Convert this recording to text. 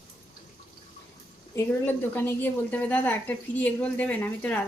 এগরোলের দোকানে গিয়ে বলতে হবে, দাদা একটা free egg roll দেবেন, আমি তো।